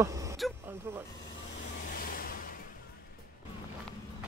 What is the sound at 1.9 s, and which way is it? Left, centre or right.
Music, left.